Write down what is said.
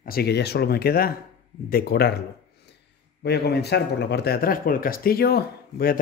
Así que ya solo me queda decorarlo. Voy a comenzar por la parte de atrás, por el castillo. Voy a